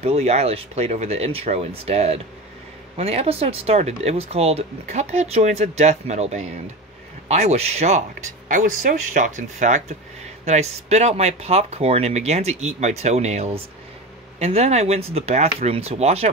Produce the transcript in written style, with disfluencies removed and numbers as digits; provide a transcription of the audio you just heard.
Billie Eilish played over the intro instead. When the episode started, it was called Cuphead Joins a Death Metal Band. I was shocked. I was so shocked, in fact, that I spit out my popcorn and began to eat my toenails. And then I went to the bathroom to wash out